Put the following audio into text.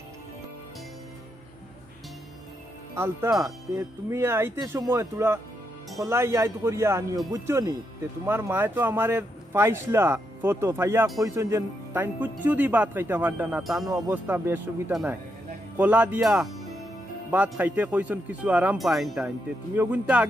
আলতা, তে তুমি আইতে সময় থুড়া কলা ইয়াদ করিয়া আনিও, বুঝছো নি? তে তুমার মায় তো আমারে পাইছলা ফটো, পাইয়া কইছইন যে তাইন কুচ্ছু দি ভাত খাইতা পাররা না, তান অবস্থা বেশ সুবিধা নাই। কলা দিয়া ভাত খাইতে কইছইন, কিছু আরাম পাইন তাইন। তে তুমি অগুইনতা।